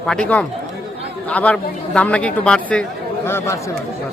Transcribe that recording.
পাটি কম, আবার দাম নাকি একটু বাড়ছে? হ্যাঁ, বাড়ছে।